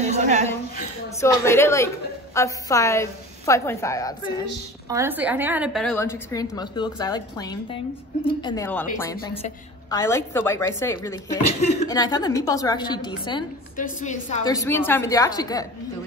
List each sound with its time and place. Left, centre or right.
0.0 s a sound: centre
1.2 s a woman's voice: centre
4.8 s a woman's voice: centre